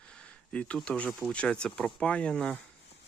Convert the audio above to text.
І тут вже, виходить, пропаяна.